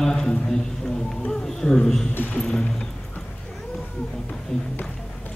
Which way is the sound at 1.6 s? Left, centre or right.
Centre.